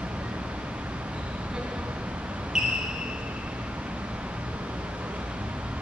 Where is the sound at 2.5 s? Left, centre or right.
Centre.